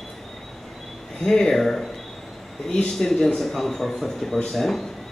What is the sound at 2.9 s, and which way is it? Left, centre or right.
A man's voice, centre.